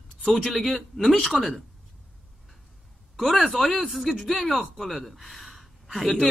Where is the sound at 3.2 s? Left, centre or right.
Centre.